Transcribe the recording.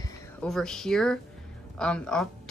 Over here, up